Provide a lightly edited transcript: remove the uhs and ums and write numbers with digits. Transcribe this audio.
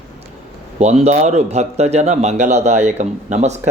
వందారు భక్తజన మంగళదాయకం. నమస్కారం.